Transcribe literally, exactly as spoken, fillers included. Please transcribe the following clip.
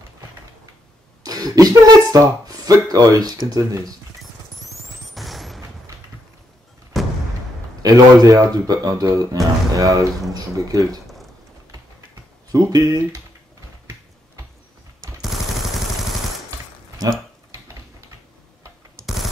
Ich bin letzter! Fick euch, kennt ihr nicht. Ey Leute, der hat über. Äh, der, ja, ja, das ist schon gekillt. Supi! Ja.